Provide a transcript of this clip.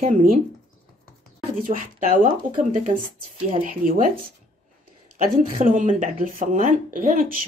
كاملين. خديت واحد الطاوه وكنبدا كنستف فيها الحليوات، غادي ندخلهم من بعد الفران غير.